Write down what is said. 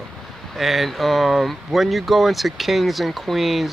And when you go into Kings and Queens